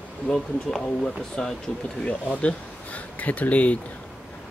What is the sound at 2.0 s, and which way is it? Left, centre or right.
Speech, left.